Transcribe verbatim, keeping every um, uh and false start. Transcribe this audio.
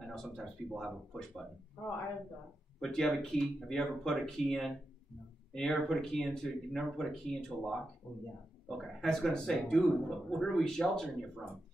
I know sometimes people have a push button. Oh, I have that. But do you have a key? Have you ever put a key in? No. Have you ever put a key into, you've never put a key into a lock? Oh, yeah. Okay, I was gonna say, dude, what, what are we sheltering you from?